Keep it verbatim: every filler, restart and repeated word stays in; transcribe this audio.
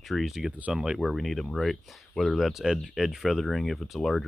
Trees to get the sunlight where we need them, right? Whether that's edge, edge feathering if it's a larger